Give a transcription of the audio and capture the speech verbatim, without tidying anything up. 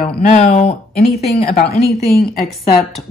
Don't know anything about anything except